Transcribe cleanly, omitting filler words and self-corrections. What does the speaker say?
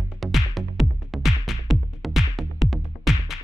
(no speech)